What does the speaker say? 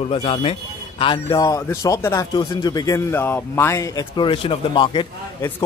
Bazaar mein, and the shop that I've chosen to begin my exploration of the market, it's